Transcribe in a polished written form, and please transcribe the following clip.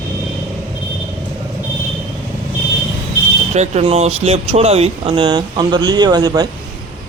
ટ્રેક્ટરનો slab છોડાવી અને અંદર લઈ આવ્યા છે ભાઈ.